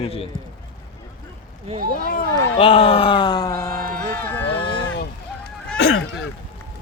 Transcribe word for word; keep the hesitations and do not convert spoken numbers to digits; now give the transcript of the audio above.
와.